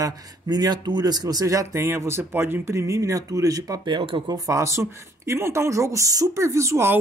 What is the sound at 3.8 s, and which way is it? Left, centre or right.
Speech, right.